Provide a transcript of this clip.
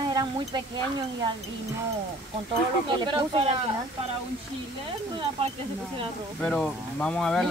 Eran muy pequeños y no, con todo lo que le puse al final. Para un chile, no era para que se pusiera rojo. Pero vamos a ver.